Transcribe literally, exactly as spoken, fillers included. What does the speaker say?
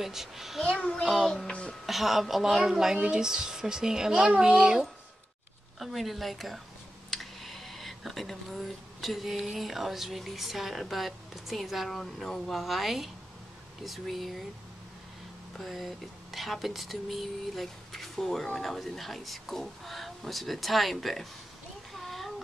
Um, have a lot of languages for saying I love you. I'm really like a not in the mood today. I was really sad about the things. I don't know why. It's weird, but it happens to me like before when I was in high school most of the time. But.